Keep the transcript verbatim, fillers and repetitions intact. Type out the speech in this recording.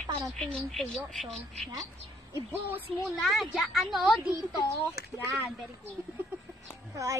Parang tuyong-tuyo. So, yan. Ibuhos muna dyan, ano, dito. Yan, very good. So,